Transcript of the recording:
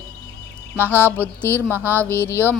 மகாபுத்திர் மகாவீரியோ.